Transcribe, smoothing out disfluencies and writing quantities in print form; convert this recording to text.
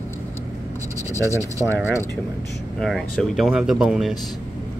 It doesn't fly around too much. Alright, so we don't have the bonus.